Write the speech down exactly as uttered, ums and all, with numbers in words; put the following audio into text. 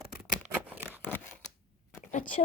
Açalım.